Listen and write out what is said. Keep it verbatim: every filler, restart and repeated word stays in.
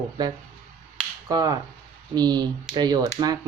กและ ก็มีประโยชน์มาก